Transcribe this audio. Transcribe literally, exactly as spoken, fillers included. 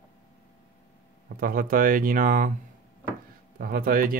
A tahle ta je jediná, tahle ta je jediná.